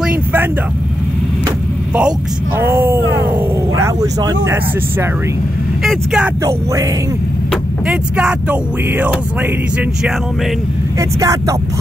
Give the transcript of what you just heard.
Clean fender. Folks, oh, that was unnecessary. It's got the wing. It's got the wheels, ladies and gentlemen. It's got the